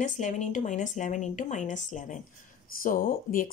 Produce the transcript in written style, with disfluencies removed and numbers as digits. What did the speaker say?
Minus 11 into minus 11 into minus 11. So the